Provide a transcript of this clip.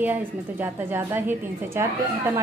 इसमें तो ज़्यादा ज़्यादा है, 3 से 4 टमाटर।